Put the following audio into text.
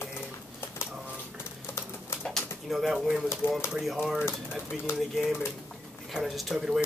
Game. You know, that wind was blowing pretty hard at the beginning of the game, and it kind of just took it away.